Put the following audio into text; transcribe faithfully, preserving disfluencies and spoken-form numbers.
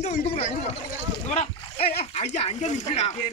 ஐயா அங்க நிக்கிறா.